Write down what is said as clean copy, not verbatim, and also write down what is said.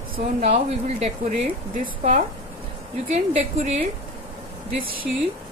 So now we will decorate this part. You can decorate this sheet.